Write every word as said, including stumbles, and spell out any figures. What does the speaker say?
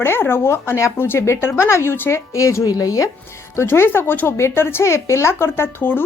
આપણે રવો અને આપણું જે બેટર બનાવ્યું છે એ જોઈ લઈએ. તો જોઈ શકો છો, બેટર છે એ પહેલાં કરતાં થોડું.